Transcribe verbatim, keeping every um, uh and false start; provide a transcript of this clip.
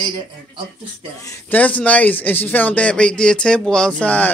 And up the steps. That's nice. And she found that right there table outside.